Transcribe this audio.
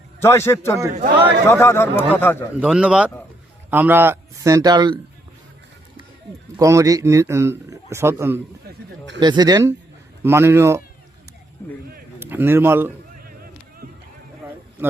জয় শিবচণ্ডী, যথা ধর্ম তথা জয়। ধন্যবাদ। আমরা central committee president মাননীয় নির্মল।